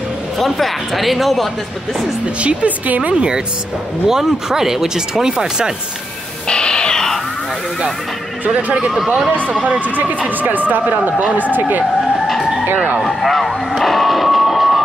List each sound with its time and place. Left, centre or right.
0.4 s speech: centre
2.4 s a woman's voice: right
4.1 s speech: centre
6.4 s bird: left
8.9 s speech: centre
9.5 s a woman's voice: right
9.9 s speech: right
13.0 s a sound: centre